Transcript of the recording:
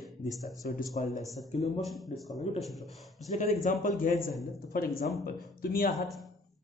दिसतात. So it is called as circular motion, it is called rotation motion. दुसरं एखादं example घ्यायचं झालं तर फॉर एक्झाम्पल तुम्ही आहात.